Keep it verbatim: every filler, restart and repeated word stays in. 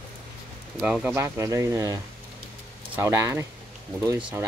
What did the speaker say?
Báo các bác là đây là sáo đá này, một đôi sáo đá.